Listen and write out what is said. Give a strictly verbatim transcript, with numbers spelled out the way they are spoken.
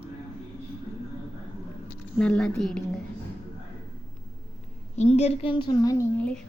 நல்லா தேடுங்க. எங்கே இருக்குன்னு சொன்னால் நீங்களே.